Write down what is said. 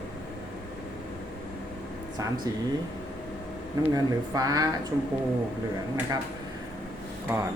สามสี น้ำเงินหรือฟ้าชมพูเหลืองนะครับ ก็